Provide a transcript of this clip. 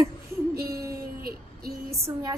E isso me